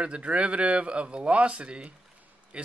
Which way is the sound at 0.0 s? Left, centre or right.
Right.